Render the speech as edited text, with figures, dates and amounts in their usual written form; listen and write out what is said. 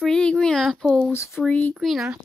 Three green apples, three green apples.